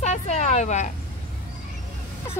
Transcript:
Sasa.